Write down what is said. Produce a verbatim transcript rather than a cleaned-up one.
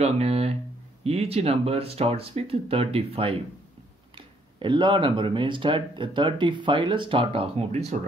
Each number starts with thirty five. எல்லா நம்பருமே start thirty ஃபைவ்ல start ஆகும் அப்படின்னு சொல்கிறாங்க.